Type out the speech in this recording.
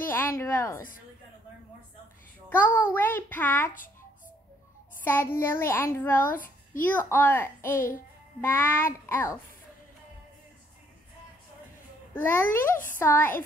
And Rose. "Go away, Patch," said Lily and Rose. "You are a bad elf." Lily saw a